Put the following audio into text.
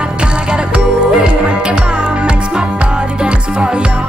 Gotta get a ooh, makes my body dance for ya.